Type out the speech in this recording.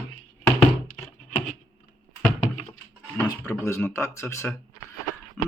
У нас приблизно так це все.